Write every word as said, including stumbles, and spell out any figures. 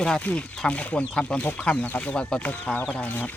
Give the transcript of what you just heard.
เวลาที่ทำก็ควรทำตอนพบค่ำนะครับหรือว่าตอนเช้าๆก็ได้นะครับ